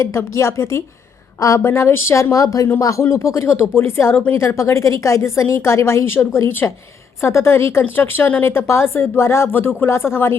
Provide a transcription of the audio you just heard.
ધમકી આપી હતી. આ બનાવે શહેરમાં ભયનો માહોલ ઊભો કર્યો હતો. પોલીસે આરોપીની ધરપકડ કરી કાયદેસરની કાર્યવાહી શરૂ કરી છે. સતત રિકન્સ્ટ્રક્શન અને તપાસ દ્વારા વધુ ખુલાસા થવાની.